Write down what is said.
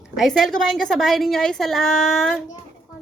Aisel, kumain ka sa bahay ninyo, Aisel, ah.